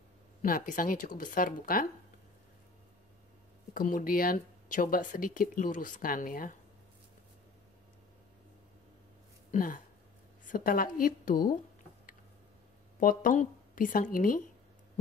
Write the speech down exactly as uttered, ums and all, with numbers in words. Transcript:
Nah, pisangnya cukup besar bukan? Kemudian coba sedikit luruskan ya. Nah, setelah itu potong pisang ini.